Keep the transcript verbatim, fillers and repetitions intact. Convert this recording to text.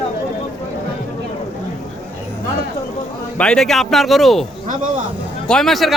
ভাইটা কি আপনার গরু? হ্যাঁ বাবা। কয় মাসের?